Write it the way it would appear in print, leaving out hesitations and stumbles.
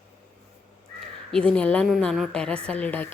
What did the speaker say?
ಇದನ್ನೆಲ್ಲನೂ ನಾನು ಟೆರೆಸಲ್ಲಿ ಇಡೋಕ್ಕೆ.